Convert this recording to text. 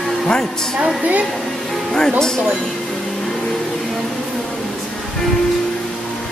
Marts. Louder. Marts. Lotoy.